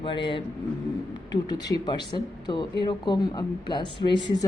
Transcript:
2 to 3%। তো এরকম plus racism.